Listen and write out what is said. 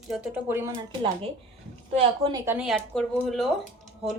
যতটা পরিমাণ আর কি লাগে। তো এখন এখানে অ্যাড করব হলো।